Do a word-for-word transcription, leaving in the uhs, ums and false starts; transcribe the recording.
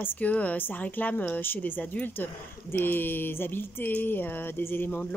Parce que euh, ça réclame chez les adultes des habiletés, euh, des éléments de